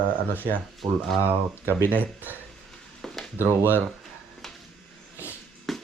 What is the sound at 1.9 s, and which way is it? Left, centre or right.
Speech, right.